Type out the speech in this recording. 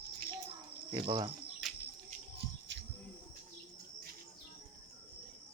हे बघा.